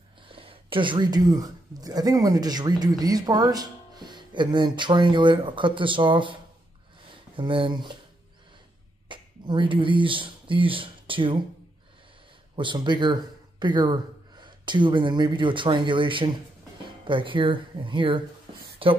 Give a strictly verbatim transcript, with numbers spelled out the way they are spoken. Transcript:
Just redo, I think I'm gonna just redo these bars and then triangulate. I'll cut this off and then redo these, these two with some bigger, bigger tube, and then maybe do a triangulation back here and here to help.